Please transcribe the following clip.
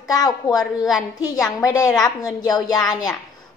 9 ครัวเรือนที่ยังไม่ได้รับเงินเยียวยาเนี่ย